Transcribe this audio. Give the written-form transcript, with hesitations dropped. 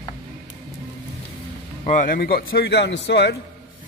Right, then we've got two down the side.